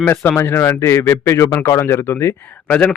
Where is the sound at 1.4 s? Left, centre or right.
Left.